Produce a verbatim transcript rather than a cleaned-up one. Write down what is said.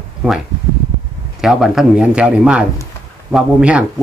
ห่วย แถวบ้านพันเหมียนแถวนี้มา ว่าบ่มีแห้ง